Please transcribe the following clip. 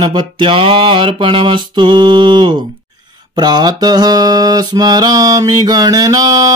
गणपत्यार्पणमस्तु। प्रातः स्मरामि गणना।